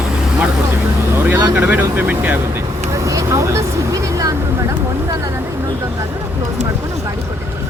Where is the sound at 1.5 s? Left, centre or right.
Right.